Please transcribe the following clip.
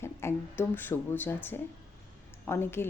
একদম সবুজ আছে। অনেকেই।